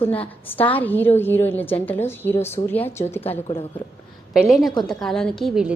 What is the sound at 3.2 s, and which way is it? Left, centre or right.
Speech, left.